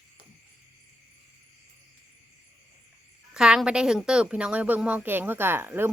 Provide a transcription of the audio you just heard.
ຄ້າงไปได้เหิงเติบพี่น้องเอ้ย เบิ่งหม้อแกงข้อยก็เริ่ม